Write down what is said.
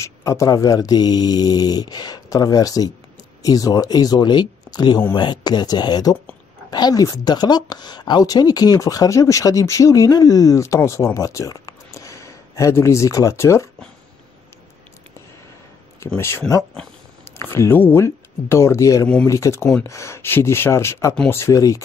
À travers des traversées isolées اللي هما هاد الثلاثة هادو، بحال اللي في الدخلة عاوتاني كاينين في الخرجه باش غادي يمشيو لينا لل transformateur. هادو les éclateurs كما شفنا في الأول الدور ديالهم ملي كتكون شي décharge atmosphérique.